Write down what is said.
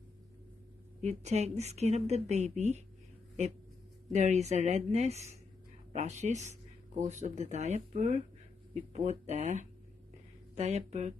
You check the skin of the baby. If there is a redness, rashes, cause of the diaper, we put the diaper.